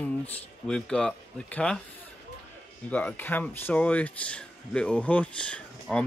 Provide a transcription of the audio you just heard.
And we've got the calf, we've got a campsite, little hut. I'm